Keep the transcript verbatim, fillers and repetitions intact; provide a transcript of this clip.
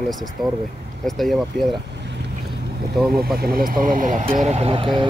Les estorbe. Esta lleva piedra. De todos modos, para que no le estorbe el de la piedra, que no quede.